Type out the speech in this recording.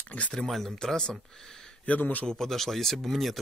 экстремальным трассам, я думаю, что бы подошла. Если бы мне.